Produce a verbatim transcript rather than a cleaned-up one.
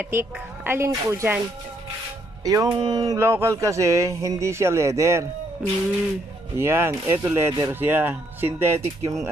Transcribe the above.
Alin po dyan? Yung local kasi, hindi siya leather. Mm. Yan, ito leather siya. Synthetic yung.